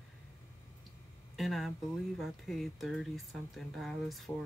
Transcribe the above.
And I believe I paid 30 something dollars for